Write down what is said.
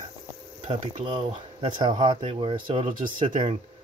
Puppy glow. That's how hot they were. So it'll just sit there and